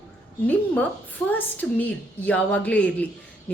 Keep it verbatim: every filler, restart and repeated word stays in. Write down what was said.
ನಿಮ್ಮ first meal ಯಾವಾಗಲೇ ಇರಲಿ.